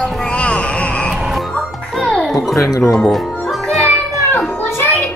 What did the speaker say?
포크레인으로 뭐? 포크레인으로 부셔야겠다.